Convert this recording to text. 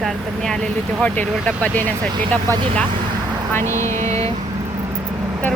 तर मी आलेले होते हॉटेलवर डब्बा देण्यासाठी, डब्बा दिला आणि तर.